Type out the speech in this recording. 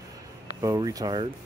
Bo retired.